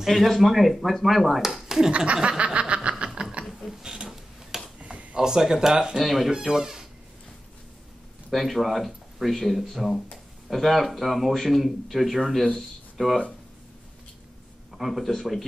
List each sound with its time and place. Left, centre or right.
0.0 s speech: centre
1.9 s snicker: right
3.2 s a sound: centre
4.7 s a sound: right
5.2 s speech: centre
8.3 s speech: centre
14.7 s speech: centre